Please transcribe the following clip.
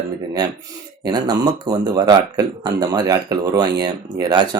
இருந்துக்குங்க. ஏன்னா நமக்கு வந்து வர ஆட்கள் அந்த மாதிரி ஆட்கள் வருவாங்க. ஏதாச்சும்.